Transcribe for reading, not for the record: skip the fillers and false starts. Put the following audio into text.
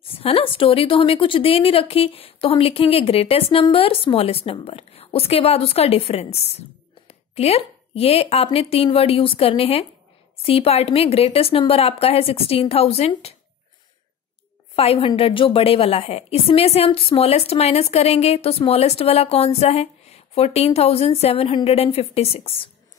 है ना। स्टोरी तो हमें कुछ दे नहीं रखी, तो हम लिखेंगे greatest number, smallest number, उसके बाद उसका डिफरेंस। क्लियर? ये आपने तीन वर्ड यूज करने हैं सी पार्ट में। ग्रेटेस्ट नंबर आपका है 16,500 जो बड़े वाला है, इसमें से हम स्मॉलेस्ट माइनस करेंगे तो स्मॉलेस्ट वाला कौन सा है, 14,756।